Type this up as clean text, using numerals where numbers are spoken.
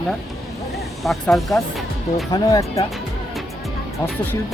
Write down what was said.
Park circus, তো ওখানেও একটা হস্তশিল্প।